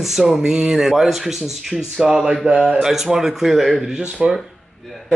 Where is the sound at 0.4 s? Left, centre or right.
Centre.